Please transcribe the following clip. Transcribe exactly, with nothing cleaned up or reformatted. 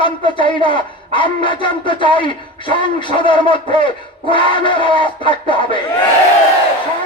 জানতে চাই না, আমরা জানতে চাই সংসদের মধ্যে কোরআনের আওয়াজ থাকতে হবে।